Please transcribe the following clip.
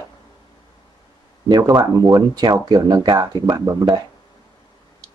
Nếu các bạn muốn treo kiểu nâng cao thì các bạn bấm vào đây.